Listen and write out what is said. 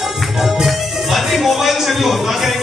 हाँ जी, मोबाइल से भी होता क्या?